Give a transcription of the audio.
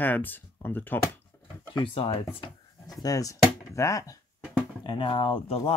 Tabs on the top two sides. So there's that. And now the last.